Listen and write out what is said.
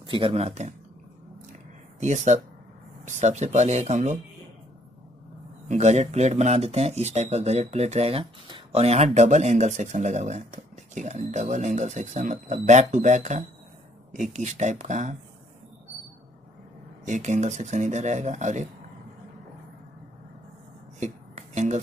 Figure बनाते हैं। तो ये सबसे पहले एक हम लोग गजट प्लेट बना देते हैं। इस टाइप का गजट प्लेट रहेगा और यहाँ double angle section लगा हुआ है। तो देखिएगा double angle section मतलब back to back का एक इस टाइप का एक एंगल सेक्शन इधर रहेगा और एक एंगल।